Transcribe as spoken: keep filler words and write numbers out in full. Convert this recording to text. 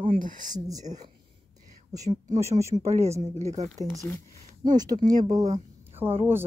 Он очень, в общем, очень полезный для гортензии. Ну и чтоб не было хлороза.